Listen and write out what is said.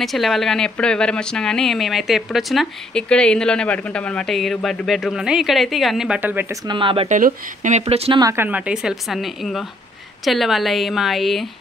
చెల్లె వాళ్ళు కానీ ఎప్పుడు ఎవరు వచ్చినా కానీ మేమైతే ఎప్పుడు వచ్చినా ఇక్కడ ఇందులోనే పడుకుంటాం అనమాట, ఈ బెడ్రూమ్లోనే. ఇక్కడైతే ఇక అన్ని బట్టలు పెట్టేసుకున్నాం. మా బట్టలు మేము ఎప్పుడు వచ్చినా మాకు అనమాట ఈ సెల్ఫ్స్ అన్నీ. ఇంకో చెల్లె వాళ్ళవి మాయి.